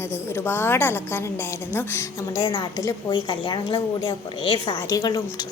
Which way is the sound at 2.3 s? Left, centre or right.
Left.